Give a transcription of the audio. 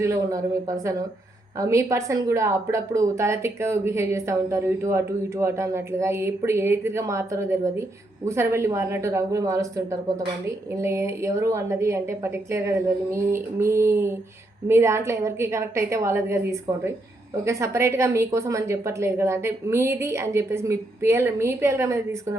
ఉన్నారు మీ పర్సన్. మీ పర్సన్ కూడా అప్పుడప్పుడు తల తిక్క బిహేవ్ చేస్తూ ఉంటారు. ఇటు అటు ఇటు అటు అన్నట్లుగా ఎప్పుడు ఏ తీరుగా మారుతారో తెలియదు. ఊసరవెల్లి మారినట్టు రంగులు మారుస్తుంటారు కొంతమంది. ఇందులో ఎవరు అన్నది అంటే పర్టికులర్గా తెలియదు. మీ మీ మీ దాంట్లో ఎవరికి కనెక్ట్ అయితే వాళ్ళదిగా తీసుకోండి. ఓకే, సపరేట్గా మీకోసం అని చెప్పట్లేదు కదా, అంటే మీది అని చెప్పేసి మీ పేర్ల మీద తీసుకున్న.